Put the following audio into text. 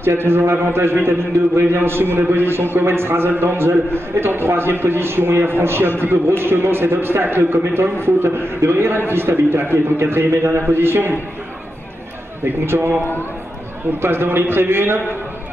Qui a toujours l'avantage, Vitamine 2 vient en seconde position, Cowens Razzle Danzel est en troisième position et a franchi un petit peu brusquement cet obstacle comme étant une faute de Irene Pistabita qui est en quatrième et dernière position. Les concurrents, on passe dans les tribunes.